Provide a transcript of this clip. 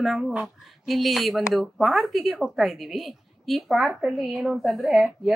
ನಾವು ಇಲ್ಲಿ ಒಂದು ಪಾರ್ಕಿಗೆ ಹೋಗ್ತಾ ಇದ್ದೀವಿ. ಈ ಪಾರ್ಕ್ ಅಲ್ಲಿ ಏನು ಅಂತಂದ್ರೆ.